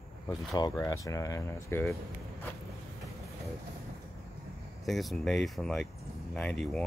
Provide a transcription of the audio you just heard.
Wasn't tall grass or nothing. That's good. But I think this is made from like 91.